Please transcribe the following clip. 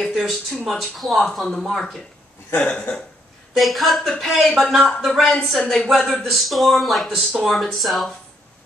If there's too much cloth on the market. They cut the pay but not the rents, and they weathered the storm like the storm itself.